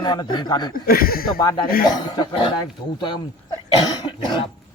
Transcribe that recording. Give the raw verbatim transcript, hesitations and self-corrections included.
આને ધોઈ કાઢું. હું તો બહાર ડાયરેક્ટ ચક્કર ડાયરેક્ટ ધોઉં તો એમ.